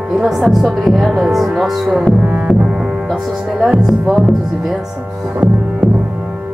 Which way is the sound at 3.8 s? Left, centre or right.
Centre.